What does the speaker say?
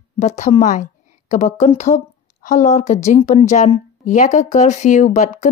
ba thymmai kaba kynthup halor ka jingpynjan ïa ka curfew bad.